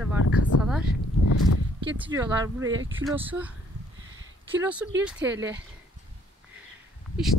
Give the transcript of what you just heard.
Var, kasalar. Getiriyorlar buraya. Kilosu 1 TL. İşte.